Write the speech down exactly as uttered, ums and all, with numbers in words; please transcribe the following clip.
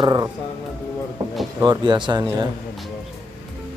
Sangat luar biasa. Luar biasa nih ya. Sangat luar biasa.